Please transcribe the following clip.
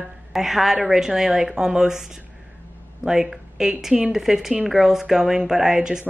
I had originally like almost like 18 to 15 girls going, but I just